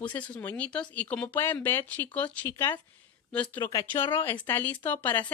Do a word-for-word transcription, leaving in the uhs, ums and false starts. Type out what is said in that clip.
Puse sus moñitos y, como pueden ver, chicos, chicas, nuestro cachorro está listo para hacer.